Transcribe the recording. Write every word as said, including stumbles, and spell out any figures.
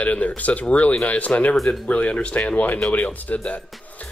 In there, because that's really nice, and I never did really understand why nobody else did that.